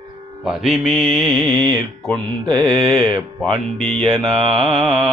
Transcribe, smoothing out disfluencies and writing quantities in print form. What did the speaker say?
பரிமேற்கொண்ட Pandiyanar.